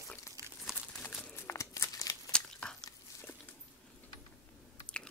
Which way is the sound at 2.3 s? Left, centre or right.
Centre.